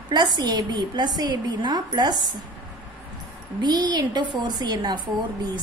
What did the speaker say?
Plus AB, plus ஏபினா plus B into 4c என்ன? 4 B.